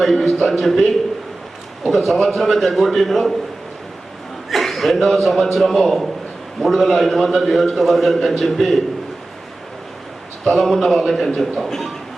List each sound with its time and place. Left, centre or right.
0.0 s a man's voice: centre
1.9 s a man's voice: centre
4.4 s a man's voice: centre
10.6 s a man's voice: centre